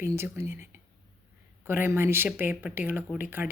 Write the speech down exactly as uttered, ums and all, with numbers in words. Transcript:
പിഞ്ചു കുഞ്ഞിനെ കുറേ മനുഷ്യ പേപ്പട്ടികൾ കൂടി കടി.